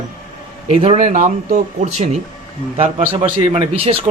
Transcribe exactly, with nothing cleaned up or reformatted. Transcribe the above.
এই ধরনের নাম তো করছেনই, তার পাশাপাশি মানে বিশেষ।